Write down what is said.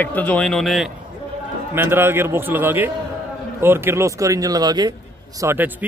Tractor जो है इन्होंने महिंद्रा गियर बॉक्स लगा के और किर्लोस्कर इंजन लगा के 60 HP।